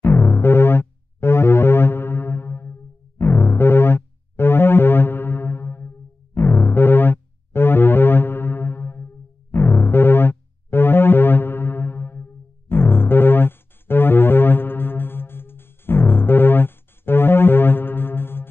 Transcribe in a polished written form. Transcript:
(no speech)